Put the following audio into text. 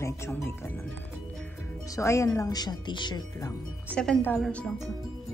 Medyo may ganun. So, ayan lang siya. T-shirt lang. $7 lang to.